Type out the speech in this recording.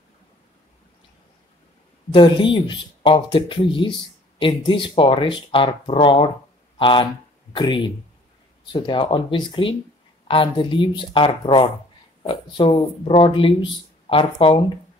The leaves of the trees in this forest are broad and green. So they are always green and the leaves are broad. So broad leaves are found.